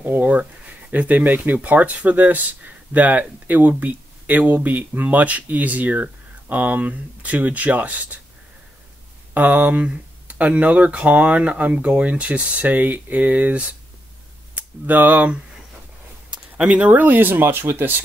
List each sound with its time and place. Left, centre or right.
0.0 s speech: right
9.3 s speech: right